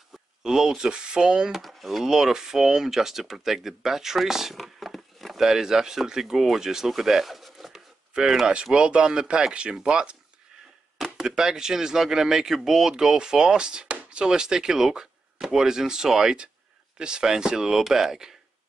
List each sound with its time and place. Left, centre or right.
0.4 s speech: centre
1.6 s speech: centre
2.0 s speech: centre
5.4 s speech: centre
6.9 s a sound: centre
8.1 s speech: centre
11.1 s speech: centre